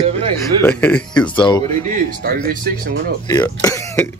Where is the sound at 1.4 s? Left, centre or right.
Centre.